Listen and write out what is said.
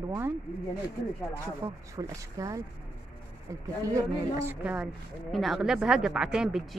ألوان. شوفوا الأشكال، الكثير من الأشكال هنا، أغلبها قطعتين بتجي.